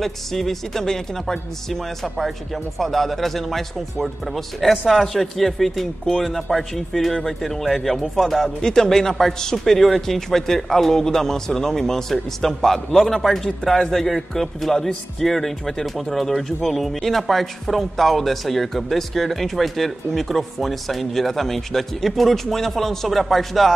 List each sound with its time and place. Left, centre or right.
0.0 s a man's voice: centre